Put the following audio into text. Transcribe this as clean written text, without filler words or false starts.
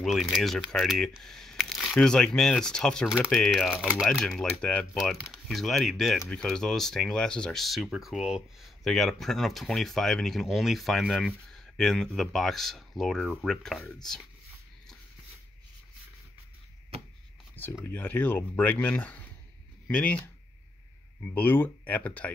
Willie Mays rip card. He was like, man, it's tough to rip a legend like that, but he's glad he did because those stained glasses are super cool. They got a print run of 25, and you can only find them in the Boxloader rip cards. Let's see what we got here. A little Bregman Mini Blue Appetite.